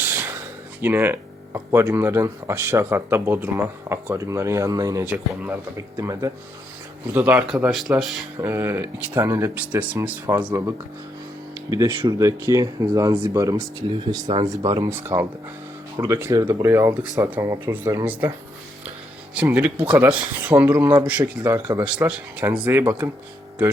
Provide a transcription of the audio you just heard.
Yine akvaryumların aşağı katta bodruma akvaryumların yanına inecek. Onlar da beklemede. Burada da arkadaşlar iki tane lepistesimiz fazlalık. Bir de şuradaki Zanzibar'ımız, kilifeş Zanzibar'ımız kaldı. Buradakileri de buraya aldık zaten vatozlarımızda. Şimdilik bu kadar. Son durumlar bu şekilde arkadaşlar. Kendinize iyi bakın.